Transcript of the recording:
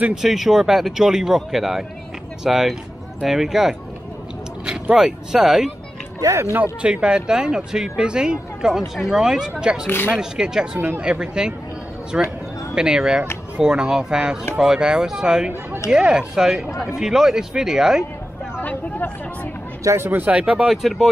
Wasn't too sure about the Jolly Rocker though. So there we go. Right, so yeah, not too bad day, not too busy. Got on some rides. Jackson managed to get Jackson on everything. So been here about 4.5 hours, 5 hours. So yeah, so if you like this video, Don't pick it up, Jackson. Jackson will say bye bye to the boys.